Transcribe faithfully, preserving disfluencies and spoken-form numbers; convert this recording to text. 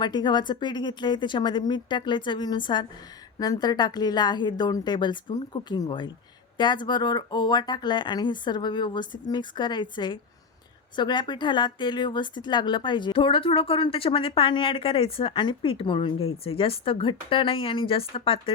वाटी गव्हाचं पीठ घेतलं आहे, त्याच्यामध्ये मीठ टाकलं आहे चवीनुसार. नंतर टाकलेलं आहे दोन tablespoon cooking oil, त्याचबरोबर ओवा टाकला आहे आणि हे सर्व व्यवस्थित मिक्स करायचं आहे. सगळ्या पिठाला तेल व्यवस्थित लागलं पाहिजे. थोडं थोडं करून त्याच्यामध्ये पाणी ॲड करायचं आणि पीठ मळून घ्यायचं. जास्त घट्ट नाही आणि जास्त पातळ.